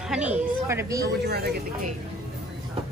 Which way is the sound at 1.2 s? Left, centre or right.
Right.